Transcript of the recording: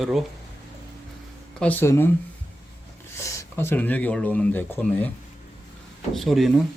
가스는 여기 올라오는데 코너에 소리는.